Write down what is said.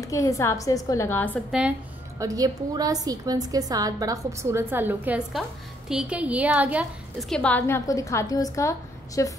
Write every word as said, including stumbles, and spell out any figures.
के हिसाब से इसको लगा सकते हैं। और ये पूरा सीक्वेंस के साथ बड़ा खूबसूरत सा लुक है इसका, ठीक है। ये आ गया। इसके बाद मैं आपको दिखाती हूँ इसका।